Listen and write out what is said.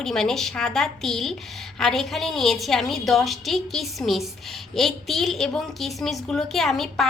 পরিমাণে সাদা তিল, আর এখানে নিয়েছি আমি 10টি কিশমিশ। এই তিল এবং কিশমিশগুলোকে আমি